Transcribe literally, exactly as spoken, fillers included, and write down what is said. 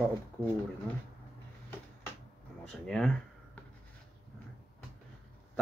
Od góry, no. A może nie?